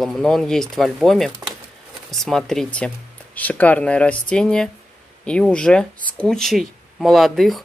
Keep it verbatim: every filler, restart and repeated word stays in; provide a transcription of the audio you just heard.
Но он есть в альбоме. Посмотрите. Шикарное растение. И уже с кучей молодых.